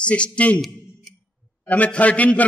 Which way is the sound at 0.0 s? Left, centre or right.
Centre.